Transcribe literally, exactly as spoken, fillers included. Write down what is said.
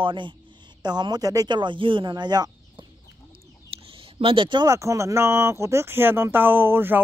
Này họ muốn cho đây cho lò dư nè nè vậy mình để cho là không là nó cũng thức khen con tàu.